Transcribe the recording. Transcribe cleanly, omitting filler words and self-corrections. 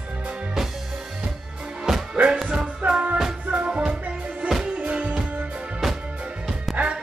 Precious time so amazing.